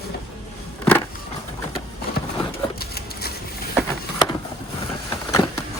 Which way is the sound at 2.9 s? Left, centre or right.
Left.